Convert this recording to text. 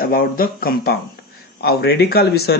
About the compound. ଆଉ radical ବିଷୟରେ।